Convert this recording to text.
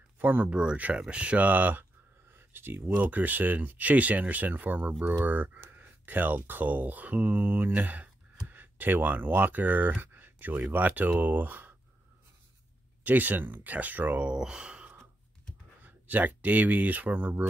Former Brewer Travis Shaw, Steve Wilkerson, Chase Anderson, former Brewer, Cal Colquhoun, Taijuan Walker, Joey Votto, Jason Castro, Zach Davies, former Brewer.